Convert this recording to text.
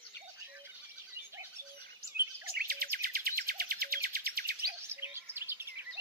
(no speech)